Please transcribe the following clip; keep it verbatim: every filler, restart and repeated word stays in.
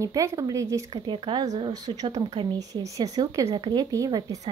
Не пять рублей десять копеек, а с учетом комиссии. Все ссылки в закрепе и в описании.